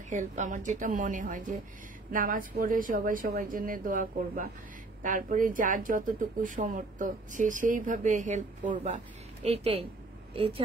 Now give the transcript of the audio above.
Help. আমার যেটা মনে হয় যে নামাজ পড়ে সবাই সবার জন্য দোয়া করবা, তারপরে যার যতটুকু সমর্থ সে সেইভাবে হেল্প করবা, এটাই। এছাড়া।